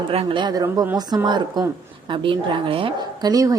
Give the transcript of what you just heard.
சொல்கிறாங்களே, அது ரொம்ப மோசமாக இருக்கும் அப்படின்றாங்களே. கலியுகம்.